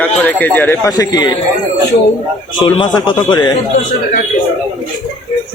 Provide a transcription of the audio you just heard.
করে কেজি। আর এ পাশে কি শোল মাছের কত করে?